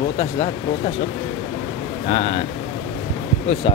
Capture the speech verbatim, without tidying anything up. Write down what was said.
Prutas lahat, prutas oh. Ah. Oh,